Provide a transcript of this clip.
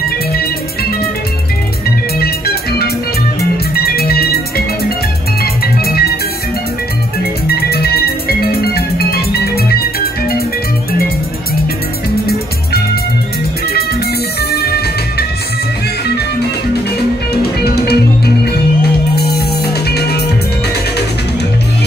(no speech)